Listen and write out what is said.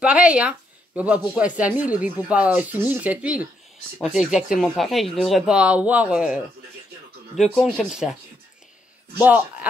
Pareil, hein. Je vois pas pourquoi 5000 et puis pour pas 6000, 7000. Bon, c'est exactement pareil. Il ne devrait pas avoir de compte comme ça. Bon.